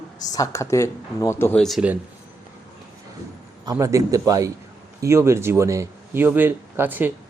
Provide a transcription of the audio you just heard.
সাক্ষাতে নত হয়েছিলেন। আমরা দেখতে পাই ইয়োবের জীবনে, ইয়োবের কাছে।